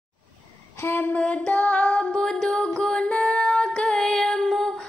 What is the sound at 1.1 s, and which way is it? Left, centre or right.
Music, left.